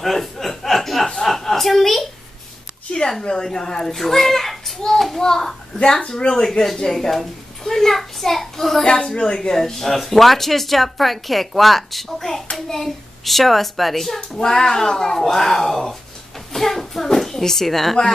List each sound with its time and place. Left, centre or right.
0.0 s a sound: centre
3.0 s a woman's voice: left
3.4 s a child's voice: centre
6.0 s speech: left
6.4 s a child's voice: centre
9.1 s speech: left; by 14.2 s centre
14.3 s speech: left